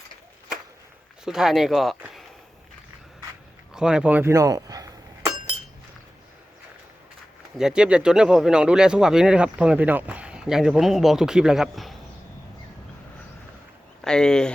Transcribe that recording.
สุดท้ายนี่ก็ ขอให้พ่อแม่พี่น้อง อย่าเจ็บอย่าจนนะพ่อแม่พี่น้องดูแลสุขภาพตัวเองด้วยนะครับพ่อแม่พี่น้องอย่างที่ผมบอกทุกคลิปแล้วครับ ไอ